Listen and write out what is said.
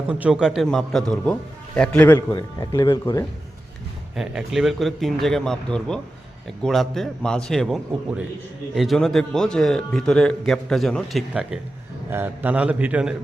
এখন চৌকাঠের মাপটা ধরবো এক লেভেল করে, এক লেভেল করে, হ্যাঁ, এক লেভেল করে তিন জায়গায় মাপ ধরবো, গোড়াতে, মাঝে এবং উপরে। এই জন্য দেখবো যে ভিতরে গ্যাপটা যেন ঠিক থাকে, তা নাহলে ভিতরে।